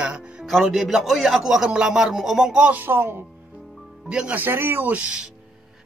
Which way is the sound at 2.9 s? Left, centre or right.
Right.